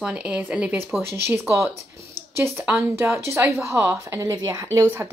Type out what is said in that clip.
One is Olivia's portion. She's got just over half, and Lil's had